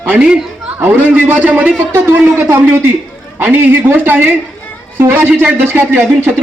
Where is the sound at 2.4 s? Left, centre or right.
Right.